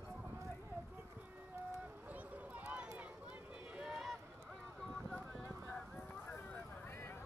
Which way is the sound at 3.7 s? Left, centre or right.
Centre.